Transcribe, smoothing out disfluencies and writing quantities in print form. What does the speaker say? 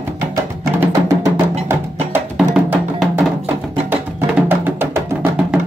(no speech)